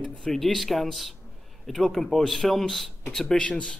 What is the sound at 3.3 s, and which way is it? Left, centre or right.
Speech, centre.